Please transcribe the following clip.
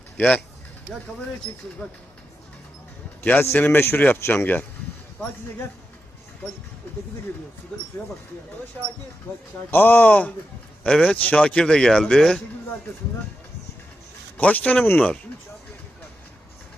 Gel. Gel kameraya çekeceğiz bak. Gel seni meşhur yapacağım gel. Pakize gel. Bak öteki de geliyor. Suya bak suya. Şakir. Bak Şakir. Aa. Evet, Şakir de geldi. Ayşegül de arkasında. Kaç tane bunlar?